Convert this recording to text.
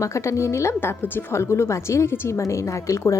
মাখাটা নিয়ে নিলাম। তারপর যে ফলগুলো বাঁচিয়ে রেখেছি, মানে নারকেল কোড়া।